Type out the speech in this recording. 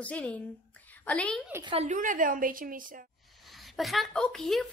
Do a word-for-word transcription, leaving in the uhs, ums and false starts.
Zin in. Alleen, ik ga Luna wel een beetje missen. We gaan ook heel